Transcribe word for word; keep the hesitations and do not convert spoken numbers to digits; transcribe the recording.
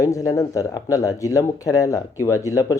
Join झाल्यानंतर आपणाला जिल्हा मुख्यालयाला किंवा जिल्हा परिषद.